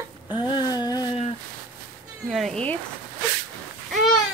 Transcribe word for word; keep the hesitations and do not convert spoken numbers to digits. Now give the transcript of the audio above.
Uh, You wanna eat?